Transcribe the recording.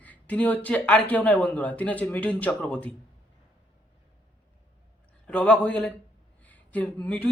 তিনি হচ্ছে আর কেউ নয় বন্ধুরা, তিনি হচ্ছে মিঠুন চক্রবর্তী। একটু অবাক হয়ে গেলেন যে মিঠুন।